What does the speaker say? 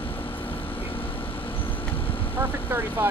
Perfect 35.